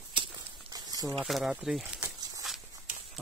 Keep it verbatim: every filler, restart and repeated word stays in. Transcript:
So అక్కడ రాత్రి.